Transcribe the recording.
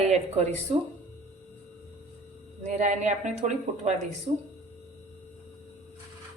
Add કરીશું ને રાઈને આપણે થોડી ફૂટવા દઈશું.